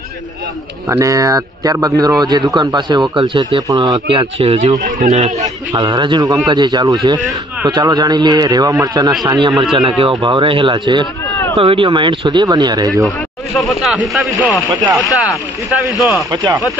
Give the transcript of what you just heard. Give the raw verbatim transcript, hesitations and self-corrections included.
અને ત્યારબાદ મિત્રો, જે દુકાન પાસે વકલ છે તે પણ ત્યાં જ છે હજુ, અને હાલ હરાજીનું કામકાજ ચાલુ છે. તો ચાલો જાણી લઈએ રેવા મરચાના, સાનિયા મરચાના કેવા ભાવ રહેલા છે. તો વિડીયોમાં એન્ડ સુધી બન્યા રહેજો. પચાસ, પચાસ, પચાસ, પચાસ.